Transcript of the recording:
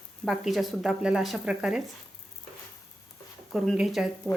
बाकीच्यासुद्धा आपल्याला अशा प्रकारेच करून घ्यायच्या आहेत पोळ्या.